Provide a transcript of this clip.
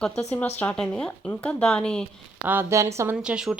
కొత్త cinema start అయింది, ఇంకా దానికి సంబంధించిన షూటింగ్.